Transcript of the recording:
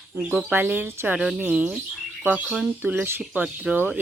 গোপালের চরণে কখন তুলসীপত্র।